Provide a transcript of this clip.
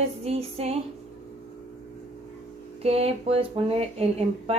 Dice que puedes poner el empaque.